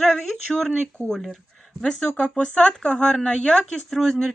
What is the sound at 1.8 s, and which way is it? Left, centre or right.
Speech, left.